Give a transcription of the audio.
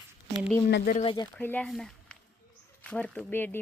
ને ડીમના દરવાજા ખોલ્યા ને વરતું બે ડીમ.